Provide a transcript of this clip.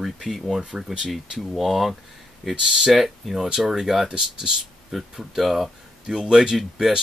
Repeat one frequency too long. It's set, you know, it's already got this the alleged best.